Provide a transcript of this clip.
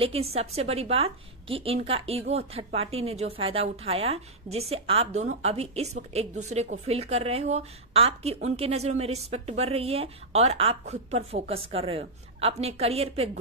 लेकिन सबसे बड़ी बात कि इनका ego third party ने जो फायदा उठाया, जिससे आप दोनों अभी इस वक्त एक दूसरे को फील कर रहे हो, आपकी उनके नजरों में रिस्पेक्ट बढ़ रही है और आप खुद पर फोकस कर रहे हो, अपने करियर पे।